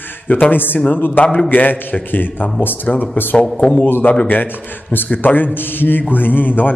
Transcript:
Eu estava ensinando o wget aqui, tá? Mostrando para o pessoal como usa o wget no escritório antigo ainda.